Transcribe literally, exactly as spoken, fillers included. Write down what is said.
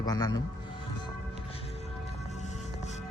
বানানো।